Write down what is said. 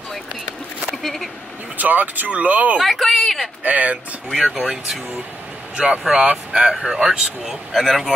Marqueen. You talk too low. Marqueen! And we are going to drop her off at her art school, and then I'm going